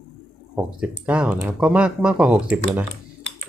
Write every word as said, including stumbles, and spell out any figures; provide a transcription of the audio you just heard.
หกสิบเก้า นะครับ ก็มากมากกว่า หกสิบ แล้วนะ